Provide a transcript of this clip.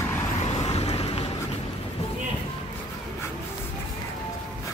(no speech)